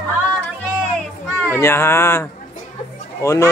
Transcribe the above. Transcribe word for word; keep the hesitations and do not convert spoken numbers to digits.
Unya ha. Uno.